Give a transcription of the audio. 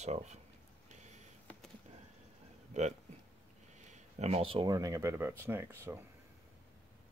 But I'm also learning a bit about snakes, so.